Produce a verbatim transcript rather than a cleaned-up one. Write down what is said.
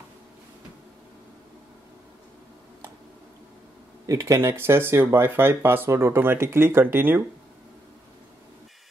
It can access your Wi-Fi password automatically. Continue.